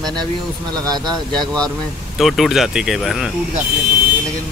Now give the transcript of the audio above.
मैंने अभी उसमें लगाया था जैगवार में, तो टूट जाती है कई बार ना, टूट जाती है टुकड़ी, लेकिन।